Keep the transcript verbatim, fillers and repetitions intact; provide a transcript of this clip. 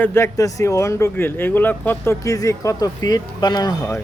দেখতেছি ওয়ান্ডো গ্রিল, এগুলা কত কেজি কত ফিট বানানো হয়?